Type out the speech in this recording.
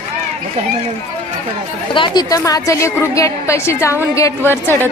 बघा, तिथं माझं लेकरू गेट पैसे जाऊन गेटवर चढत.